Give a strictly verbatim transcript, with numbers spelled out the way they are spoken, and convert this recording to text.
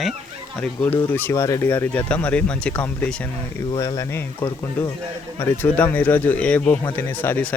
మరి గూడూరు శివారెడ్డి గారి జత మరి మంచి కాంపిటీషన్ ఇవ్వాలని కోరుకుంటూ మరి చూద్దాం ఈరోజు ఏ బహుమతిని సాధిస్తారు.